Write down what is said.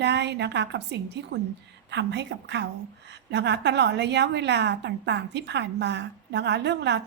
ได้นะคะกับสิ่งที่คุณทำให้กับเขานะคะตลอดระยะเวลาต่างๆที่ผ่านมานะคะเรื่องราว